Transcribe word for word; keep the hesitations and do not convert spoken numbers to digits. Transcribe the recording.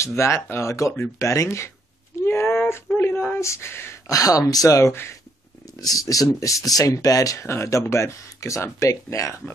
That uh, got new bedding. Yeah, really nice. Um, so it's, it's, it's the same bed, uh, double bed, because I'm big now. I'm a